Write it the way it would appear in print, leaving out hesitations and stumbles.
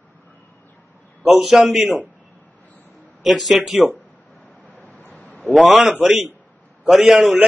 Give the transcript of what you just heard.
કૌશાંબીનો એક શેઠિયો વહાણ ભરી કરિયાણું લઈ.